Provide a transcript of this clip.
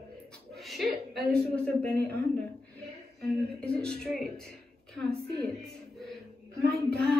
Shit, I just supposed to bend it under. And is it straight? Can't see it. My God.